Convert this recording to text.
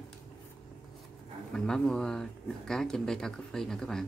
Mình mới mua được cá trên Beta Coffee nè các bạn.